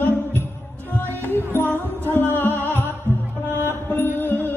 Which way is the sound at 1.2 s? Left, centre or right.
Left.